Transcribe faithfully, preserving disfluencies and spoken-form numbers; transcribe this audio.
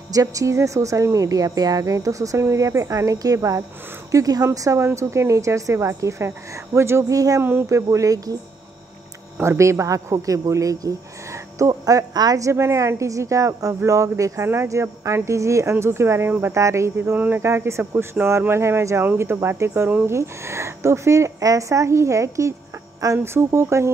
जब चीज़ें social media पे आ गई तो सोशल मीडिया पे आने के बाद, क्योंकि हम सब अंशु के नेचर से वाकिफ़ हैं, वो जो भी है मुंह पे बोलेगी और बेबाक होके बोलेगी। तो आज जब मैंने आंटी जी का व्लॉग देखा ना, जब आंटी जी अंशु के बारे में बता रही थी तो उन्होंने कहा कि सब कुछ नॉर्मल है, मैं जाऊंगी तो बातें करूंगी। तो फिर ऐसा ही है कि अंशु को कहीं।